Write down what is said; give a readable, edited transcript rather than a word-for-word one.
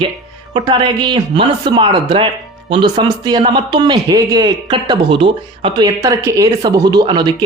ಒಟ್ಟಾರೆಯಾಗಿ ಮನಸ್ಸು ಮಾಡಿದ್ರೆ ಒಂದು ಸಂಸ್ಥೆಯನ್ನ ಮತ್ತೊಮ್ಮೆ ಹೇಗೆ ಕಟ್ಟಬಹುದು ಅಥವಾ ಎತ್ತರಕ್ಕೆ ಏರಿಸಬಹುದು ಅನ್ನೋದಕ್ಕೆ.